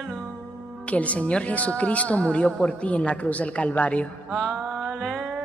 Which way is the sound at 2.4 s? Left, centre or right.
Centre.